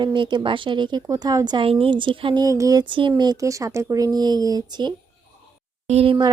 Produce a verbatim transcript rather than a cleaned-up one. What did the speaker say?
মেয়েকে বাসায় রেখে কোথাও যাইনি, যেখানে গিয়েছি মেয়েকে সাথে করে নিয়ে গিয়েছি। মেহরিমার।